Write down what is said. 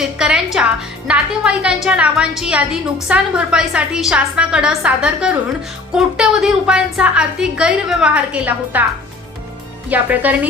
शेतकऱ्यांच्या नातेवाईकांच्या नावांची यादी नुकसान भरपाईसाठी शासनाकडे सादर करून कोट्यवधी रुपयांचा आर्थिक गैरव्यवहार केला होता. या प्रकरणी.